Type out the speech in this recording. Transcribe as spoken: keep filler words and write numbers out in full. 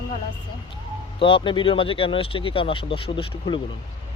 ভালো আছে। তো আপনি ভিডিওর মাঝে কেন এসেছেন, কি কারণ আসুন দর্শক দৃষ্টি খুলে বলুন।